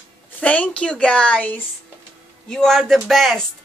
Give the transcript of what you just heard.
Thank you guys. You are the best.